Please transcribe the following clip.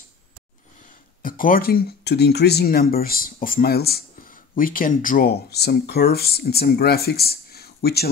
According to the increasing numbers of males, we can draw some curves and some graphics which